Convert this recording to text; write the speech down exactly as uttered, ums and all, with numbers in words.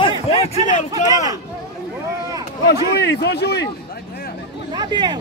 Forte, mano, caralho! Ô juiz, ô juiz!